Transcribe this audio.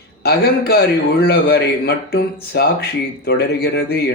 அகங்காரி உள்ளவரை மட்டும் சாட்சி தொடர்கிறது.